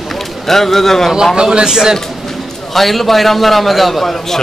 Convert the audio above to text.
Evet efendim. Allah kabul etsin. Hayırlı bayramlar Ahmet abi.